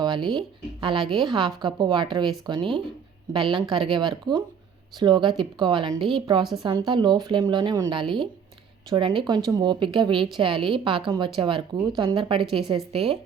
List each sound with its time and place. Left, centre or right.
0.0 s a sound: centre
0.3 s speech: centre
12.4 s speech: centre
12.6 s speech: centre